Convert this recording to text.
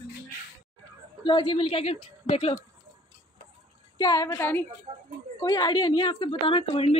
लो जी मिल गया गिफ्ट, देख लो क्या है, पता नहीं, कोई आइडिया नहीं है, आपसे बताना कमेंट में।